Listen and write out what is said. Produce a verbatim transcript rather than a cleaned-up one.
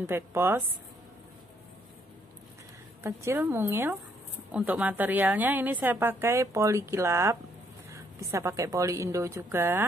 Back post kecil mungil. Untuk materialnya ini saya pakai poli kilap, bisa pakai poli indo juga.